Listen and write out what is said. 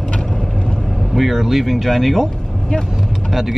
We are leaving Giant Eagle. Yep. Had to